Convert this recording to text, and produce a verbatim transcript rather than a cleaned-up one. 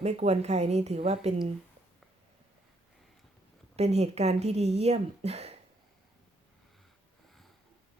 ไม่กวนใครนี่ถือว่าเป็น เป็นเหตุการณ์ที่ดีเยี่ยม